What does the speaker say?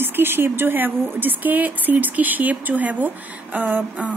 जिसकी शेप जो है वो, जिसके सीड्स की शेप जो है वो